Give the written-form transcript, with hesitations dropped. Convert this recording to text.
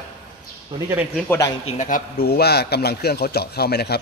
ตัวนี้จะเป็นพื้นโกดังจริงๆนะครับ ดูว่ากำลังเครื่องเขาเจาะเข้าไหมนะครับ